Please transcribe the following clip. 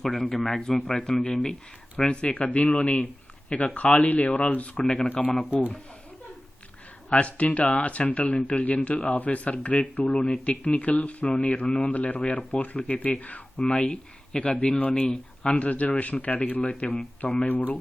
చేసుకోవడానికి మ్యాక్సిమం ప్రయత్నం చేయండి ఫ్రెండ్స్. ఇక దీనిలోని ఇక ఖాళీల వివరాలు చూసుకుంటే కనుక మనకు Assistant Central Intelligence Officer Grade 2లోని టెక్నికల్స్లోని 226 పోస్టులకైతే ఉన్నాయి. ఇక దీనిలోని అన్ రిజర్వేషన్ కేటగిరీలో అయితే 93.